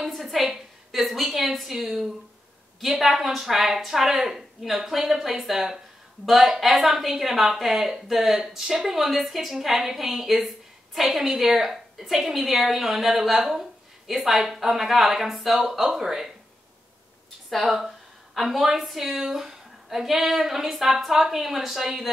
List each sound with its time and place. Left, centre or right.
0.2 s a woman's voice: centre
17.5 s a woman's voice: centre